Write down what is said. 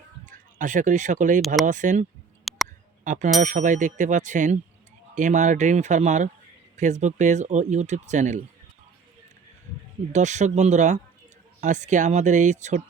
আশা করি সকলেই ভালো আছেন। আপনারা সবাই দেখতে পাচ্ছেন MR dream farmer Facebook page ও ইউটিউব চ্যানেল। দর্শক বন্ধুরা, আজকে আমাদের এই ছোট্ট।